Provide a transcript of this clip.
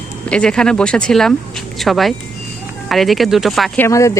এই যেখানে বসেছিলাম সবাই, আর এদিকে দুটো পাখি আমাদের।